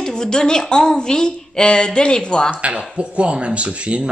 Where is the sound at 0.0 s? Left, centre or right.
Centre.